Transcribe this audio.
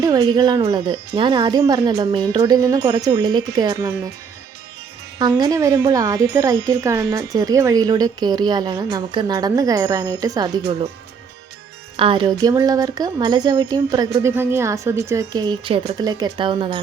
വഴികളാണുള്ളത്. ഞാൻ ആദ്യം പറഞ്ഞല്ലോ മെയിൻ റോഡിൽ നിന്ന് കുറച്ച് ഉള്ളിലേക്ക് കയറണമെന്ന്. അങ്ങനെ വരുമ്പോൾ ആദ്യത്തെ റൈറ്റിൽ കാണുന്ന ചെറിയ വഴിയിലൂടെ കയറിയാലാണ് നമുക്ക് നടന്നു കയറാനായിട്ട് സാധിക്കുള്ളൂ. ആരോഗ്യമുള്ളവർക്ക് മല ചവിട്ടിയും പ്രകൃതി ഭംഗി ആസ്വദിച്ചുമൊക്കെ ഈ ക്ഷേത്രത്തിലേക്ക് എത്താവുന്നതാണ്.